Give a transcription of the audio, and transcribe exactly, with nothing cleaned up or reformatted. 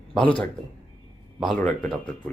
ভালো থাকবেন, ভালো রাখবেন আপনার পরিবার।